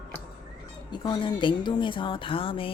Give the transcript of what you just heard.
이거는 냉동해서 다음에.